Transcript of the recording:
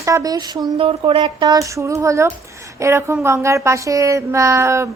বেশ সুন্দর করে একটা শুরু হলো এরকম গঙ্গার পাশে।